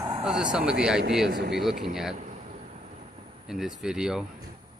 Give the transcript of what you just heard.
Those are some of the ideas we'll be looking at in this video.